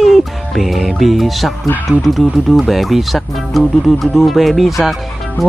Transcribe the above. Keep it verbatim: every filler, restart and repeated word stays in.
Baby shark du du du du du du baby shark du du du du du baby shark.